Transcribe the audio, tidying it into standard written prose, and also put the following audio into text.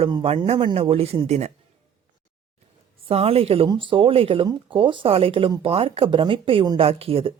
வண்ண வண்ண ஒளி சிந்தின. சாலைகளும் சோலைகளும் கோசாலைகளும் பார்க்க பிரமிப்பை உண்டாக்கியது.